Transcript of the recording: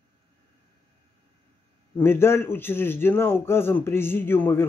Медаль учреждена указом Президиума.